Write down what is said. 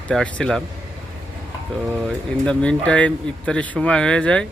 আসছিলাম। তো in the mean time ইফতারির সময় হয়ে যায়।